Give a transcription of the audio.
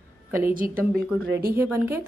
कलेजी एकदम बिल्कुल रेडी है बनके।